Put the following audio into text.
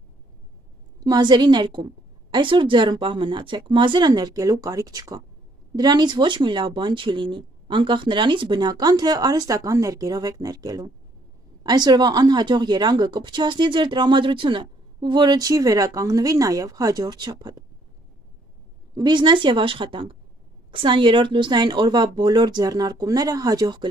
Մազերի ներկում։ Այսօր ձեռնպահ մնացեք, մազերը ներկելու կարիք չկա։ Դրանից ոչ մի լավ բան չի լինի, անկախ նրանից բնական թե արհեստական ներկերով եք ներկելու։ Այսօրվա անհաջող երանգը կփչացնի ձեր տրամադրությունը, որը չի վերականգնվի նաև հաջորդ շաբաթ։ Բիզնես և աշխատանք։ 20-րդ լուսնային օրվա բոլոր ձեռնարկումները հաջող։